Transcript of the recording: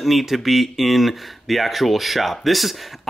Need to be in the actual shop.